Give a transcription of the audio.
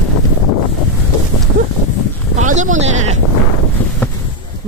あ、でもね、